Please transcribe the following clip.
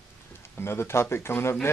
Another topic coming up next.